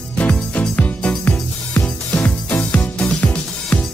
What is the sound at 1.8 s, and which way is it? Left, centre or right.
Music, centre.